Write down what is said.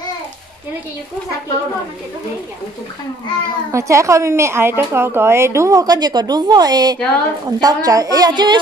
Chả khỏi mẹ ai cho có đú vô con chỉ có đú vô ấy còn tao trời ấy chứ.